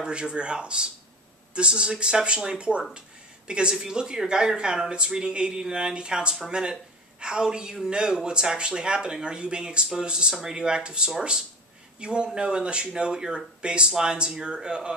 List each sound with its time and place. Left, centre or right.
0.0 s a man's voice: centre